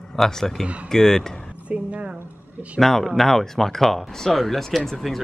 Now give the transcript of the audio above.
That's looking good. See, now it's your car. Now it's my car. So let's get into things.